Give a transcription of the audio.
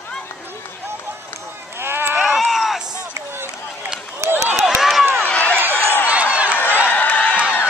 Yes!